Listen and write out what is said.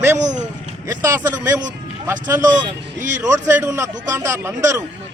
మేము ఎట్లా అసలు మేము బస్టాండ్లో ఈ రోడ్ సైడ్ ఉన్న దుకాణదారులు అందరూ.